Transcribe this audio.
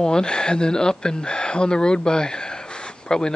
On and then up and on the road by probably